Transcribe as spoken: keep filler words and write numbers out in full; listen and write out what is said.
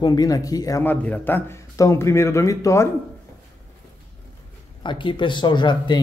Combina aqui é a madeira, tá? Então, primeiro dormitório. Aqui, pessoal, já tem